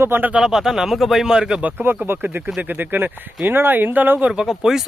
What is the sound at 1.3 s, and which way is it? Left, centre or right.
Speech, right.